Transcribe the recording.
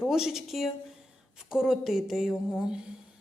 Трошечки вкоротити його.